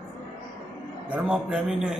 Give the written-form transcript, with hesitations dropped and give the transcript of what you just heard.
ધર્મપ્રેમીને.